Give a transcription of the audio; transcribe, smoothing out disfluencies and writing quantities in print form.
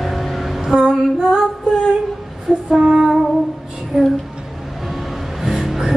I'm nothing without you.